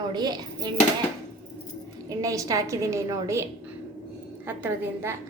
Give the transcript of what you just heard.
ನೋಡಿ, ಎಣ್ಣೆ ಇಷ್ಟು ಹಾಕಿದ್ದೀನಿ ನೋಡಿ ಹತ್ತಿರದಿಂದ.